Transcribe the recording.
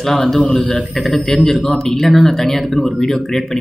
வந்து உங்களுக்கு கிட்டத்தட்ட தெரிஞ்சிருக்கும். அப்படி இல்லைன்னா நான் தனியாக அதுக்குன்னு ஒரு வீடியோ கிரியேட் பண்ணி.